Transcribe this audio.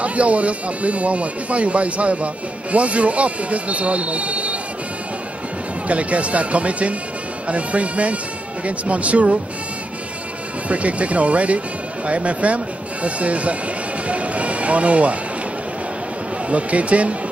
Abia Warriors are playing 1-1. Ifeanyi Ubah is, however, 1-0 up against Nasarawa United. Kelly Kester committing an infringement against Monsuru. Free kick taken already by MFM. This is Onuwa locating.